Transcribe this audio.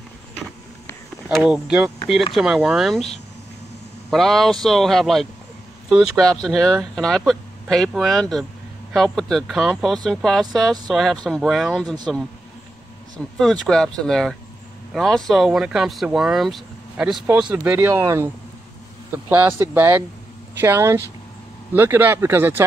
I will feed it to my worms. But I also have like food scraps in here, and I put paper in to help with the composting process. So I have some browns and some food scraps in there. And also, when it comes to worms, I just posted a video on the plastic bag challenge. Look it up because I talk